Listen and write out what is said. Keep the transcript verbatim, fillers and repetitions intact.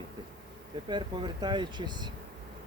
Тепер, повертаючись.